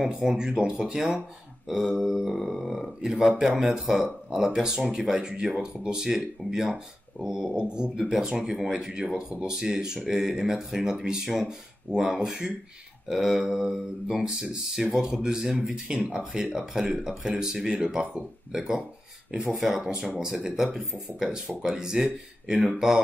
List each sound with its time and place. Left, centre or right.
0.0 s speech: centre
1.7 s a sound: centre
3.1 s speech: centre
18.5 s speech: centre
19.7 s speech: centre